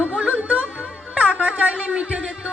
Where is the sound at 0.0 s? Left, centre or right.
Right.